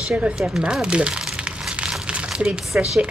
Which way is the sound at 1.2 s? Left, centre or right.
Centre.